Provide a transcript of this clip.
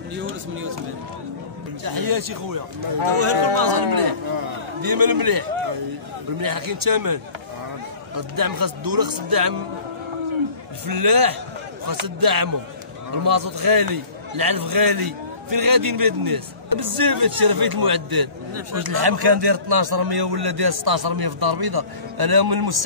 مليون و88. تحياتي خويا. هو المازوت المليح ديما المليح، المليح كاين ثمن. الدعم خاص الدولة، خاص تدعم الفلاح، خاص تدعمه. المازوت غالي، العلف غالي، فين غاديين بهاد الناس؟ بزاف هادشي راه فايت المعدل. واش اللحم كان داير 1200 ولا داير 1600 في الدار البيضاء؟ أنا من.